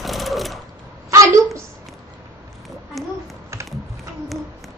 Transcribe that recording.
Aduh. Aduh.